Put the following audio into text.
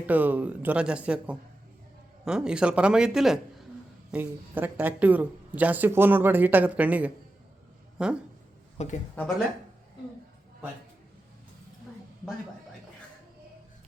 ಜ್ವರ ಜಾಸ್ತಿ ಆಕ್ಕೋ. ಹಾಂ, ಈಗ ಸ್ವಲ್ಪ ಆರಾಮಾಗೈತಿಲ್ಲ? ಈಗ ಕರೆಕ್ಟ್ ಆ್ಯಕ್ಟಿವ್ ಇರು. ಜಾಸ್ತಿ ಫೋನ್ ನೋಡಬೇಡ, ಹೀಟ್ ಆಗತ್ತೆ ಕಣ್ಣಿಗೆ. ಹಾಂ, ಓಕೆ, ನಾ ಬರಲೇ? ಬಾಯ್ ಬಾಯ್ ಬಾಯ್ ಬಾಯ್.